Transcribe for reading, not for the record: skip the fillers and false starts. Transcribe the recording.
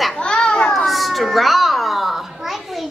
Straw.